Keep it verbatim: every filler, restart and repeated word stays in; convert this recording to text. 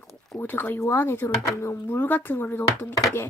있고 제가 요 안에 들어있던 물 같은 거를 넣었더니 그게.